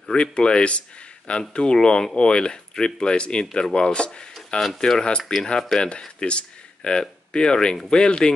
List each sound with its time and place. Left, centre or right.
0.1 s speech: left
4.6 s speech: centre